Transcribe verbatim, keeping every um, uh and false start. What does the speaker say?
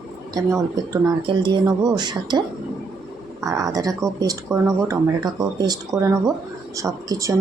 আমি অল্প একটু নারকেল দিয়ে নেবো ওর সাথে, আর আদাটাকেও পেস্ট করে নেবো, টমেটোটাকেও পেস্ট করে নেবো, সব কিছু। আমি।